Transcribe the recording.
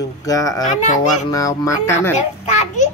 Juga pewarna makanan. Tadi.